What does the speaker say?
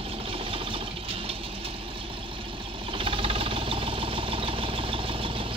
(no speech)